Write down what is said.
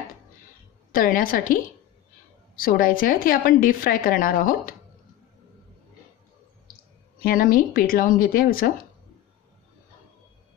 तळण्यासाठी सोडायचे आहेत. हे आपण डीप फ्राय करणार आहोत. ह्यांना मी पीठ लावून घेते असं.